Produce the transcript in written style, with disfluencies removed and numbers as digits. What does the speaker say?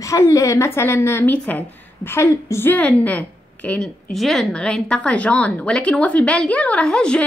بحال مثلا مثال بحال jeune، كاين jeune غينطق jaune، ولكن هو في البال ديالو راه.